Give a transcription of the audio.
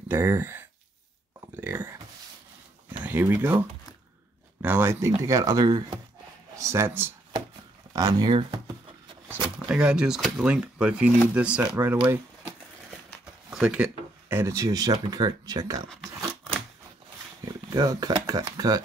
There, over there. Now here we go. Now I think they got other sets on here. So all I gotta do is click the link, but if you need this set right away, click it, add it to your shopping cart, check out. Here we go, cut, cut, cut.